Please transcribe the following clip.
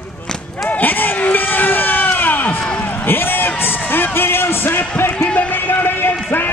And they're off! It's Yosef taking the lead on the inside.